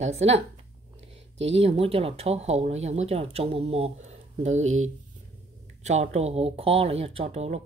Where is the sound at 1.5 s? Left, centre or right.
Right.